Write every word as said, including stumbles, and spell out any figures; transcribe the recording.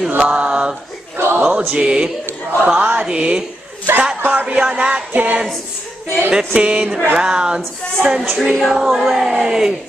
Love, Golgi, body, Fat Barbie on Atkins, fifteen rounds, Centriole.